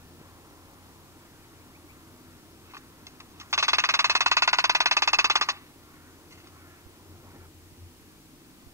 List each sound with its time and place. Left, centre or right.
2.7 s ringtone: right